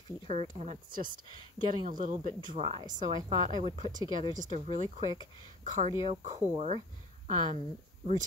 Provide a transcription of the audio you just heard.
Feet hurt and it's just getting a little bit dry. So I thought I would put together just a really quick cardio core routine.